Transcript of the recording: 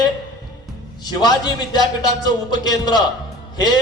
शिवाजी विद्यापीठाचं उपकेंद्र हे.